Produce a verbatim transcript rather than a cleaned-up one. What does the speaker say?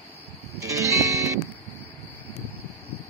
(no speech)